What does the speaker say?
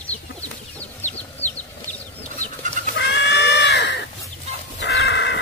(no speech)